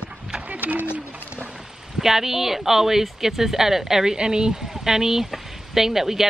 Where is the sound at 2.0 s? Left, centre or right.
Centre.